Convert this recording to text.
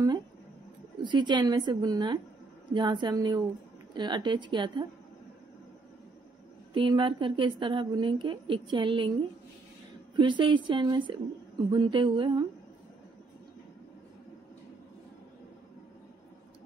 हमें उसी चैन में से बुनना है जहाँ से हमने वो अटैच किया था। 3 बार करके इस तरह बुनेंगे, एक चैन लेंगे, फिर से इस चैन में से बुनते हुए हम।